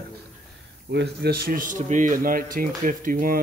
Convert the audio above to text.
This used to be a 1951